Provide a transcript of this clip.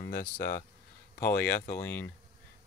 This polyethylene.